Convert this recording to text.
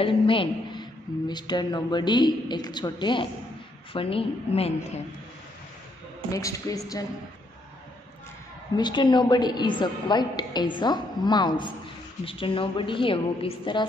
Man. Mister Nobody एक छोटे funny man थे। Next question, Mister Nobody is a quiet as a mouse. Mister Nobody है वो किस तरह